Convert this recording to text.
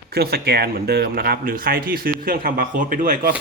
เครื่องสแกนเหมือนเดิมนะครับ หรือใครที่ซื้อเครื่องทำบาร์โค้ดไปด้วยก็